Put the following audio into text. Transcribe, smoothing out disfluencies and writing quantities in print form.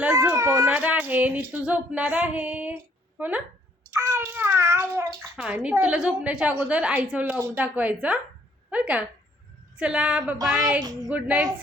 झोपवणार आहे, नीतू झोपणार आहे, हो ना? हा, नीतूला झोपण्याच्या अगोदर आईचा व्लॉग दाखवायचा बरं का. चला, bye, good night.